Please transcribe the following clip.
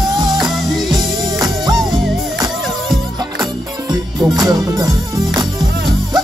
Go paradise.